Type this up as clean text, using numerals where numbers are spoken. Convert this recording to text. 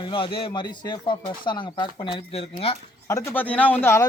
அதே மாதிரி சேஃபாக ஃப்ரெஷ்ஷாக நாங்கள் பேக் பண்ணி அனுப்பிட்டு இருக்குங்க. அடுத்து பார்த்தீங்கன்னா வந்து.